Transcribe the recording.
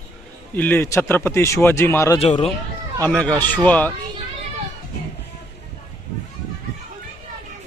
ಇಲ್ಲಿ ಛತ್ರಪತಿ ಶಿವಾಜಿ ಮಹಾರಾಜ್ ಅವರು, ಆಮ್ಯಾಗ ಶಿವ.